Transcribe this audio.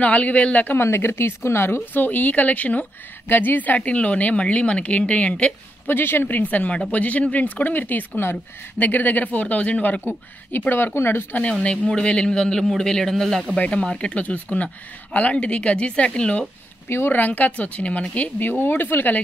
4000 దాకా మన దగ్గర తీసుకున్నారు. సో ఈ కలెక్షన్ గజీ సాటిన్లోనే మళ్ళీ మనకి ఏంటి అంటే పొజిషన్ ప్రింట్స్ అనమాట. పొజిషన్ ప్రింట్స్ కూడా మీరు తీసుకున్నారు. దగ్గర దగ్గర 4000 వరకు ఇప్పటి వరకు నడుస్తూనే ఉన్నాయి. 3800, 3700 దాకా బయట మార్కెట్లో చూసుకున్నా. అలాంటిది గజీ సాటిన్లో ప్యూర్ రంకాట్స్ వచ్చినాయి మనకి. Beautiful collection.